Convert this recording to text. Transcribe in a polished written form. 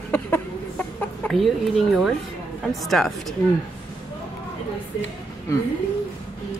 Are you eating yours? I'm stuffed.